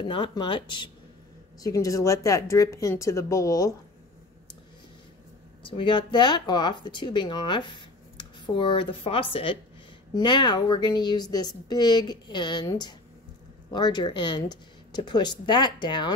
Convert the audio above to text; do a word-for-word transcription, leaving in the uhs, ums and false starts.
Not much. So you can just let that drip into the bowl. So we got that off, the tubing off for the faucet. Now we're gonna use this big end, larger end, to push that down.